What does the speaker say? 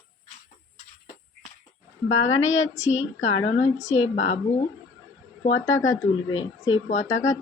বাগানে যাচ্ছি কারণ হচ্ছে বাবু পতাকা তুলবে, সেই পতাকা।